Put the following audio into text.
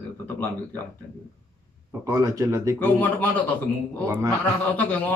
Tetep lam yu'ti ahadan. Faqala jalla dzikru. Kau mantuk-mantuk to semua. Nak ra cocok ya.